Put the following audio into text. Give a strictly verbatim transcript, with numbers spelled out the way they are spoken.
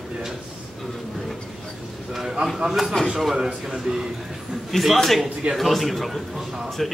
Yes. So I'm, I'm just not sure whether it's going to be Is LaTeX feasible to get causing a problem? Huh? So.